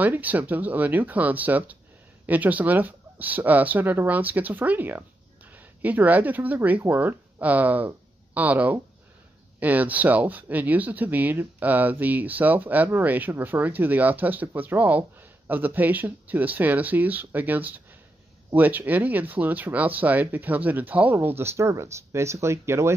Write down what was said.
Symptoms of a new concept, interestingly enough, centered around schizophrenia. He derived it from the Greek word auto and self, and used it to mean the self-admiration, referring to the autistic withdrawal of the patient to his fantasies, against which any influence from outside becomes an intolerable disturbance. Basically, get away.